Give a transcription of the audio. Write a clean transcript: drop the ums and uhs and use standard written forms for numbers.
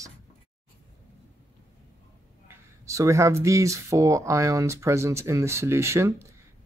So we have these four ions present in the solution.